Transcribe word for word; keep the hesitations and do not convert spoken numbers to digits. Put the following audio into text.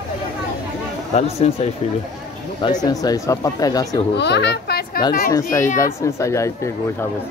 Dá licença aí, filho. Dá licença aí, só pra pegar seu rosto aí, ó. Dá licença aí, dá licença aí. Aí pegou já você.